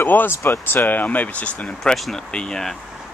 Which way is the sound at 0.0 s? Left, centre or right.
Left.